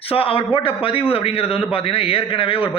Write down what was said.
so அவர் போட்ட பதிவு அப்படிங்கிறது வந்து பார்த்தீங்கன்னா ஏற்கனவே ஒரு